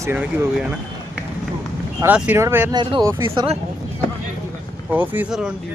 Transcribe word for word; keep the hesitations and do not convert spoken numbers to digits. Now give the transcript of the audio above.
സിനിമയ്ക്ക് പോവുകയാണ്. അടാ, സിനിമയുടെ പേരെന്നായിരുന്നു? Officer officer on.